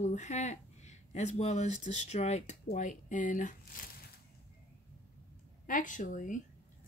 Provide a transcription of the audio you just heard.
Blue hat, as well as the striped white and actually.